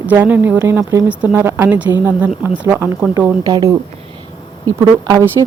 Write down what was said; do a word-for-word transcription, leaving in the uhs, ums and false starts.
జానుని ఎవరైనా ప్రేమిస్తున్నారా అని జయనందన్ మనసులో అనుకుంటూ ఉంటాడు. ఇప్పుడు ఆ విషయం.